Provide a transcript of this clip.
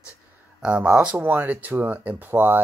I also wanted it to imply